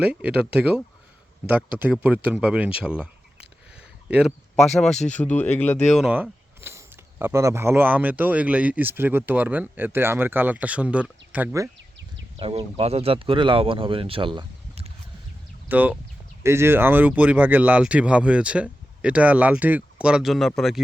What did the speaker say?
এটার থেকেও দাগটা থেকে পরিত্রাণ পাবেন ইনশাল্লাহ। এর পাশাপাশি শুধু এগুলা দিয়েও না, আপনারা ভালো আমেতেও এগুলো স্প্রে করতে পারবেন। এতে আমের কালারটা সুন্দর থাকবে এবং বাজারজাত করে লাভবান হবেন ইনশাল্লাহ। তো এই যে আমের উপরিভাগে লালটি ভাব হয়েছে, এটা লালটি করার জন্য আপনারা কি